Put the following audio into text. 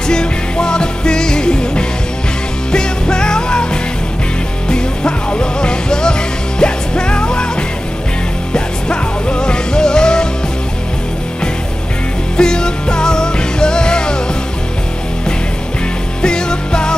You wanna feel. Feel the power, feel the power of love. That's power, that's power of love. Feel the power of love. Feel the power.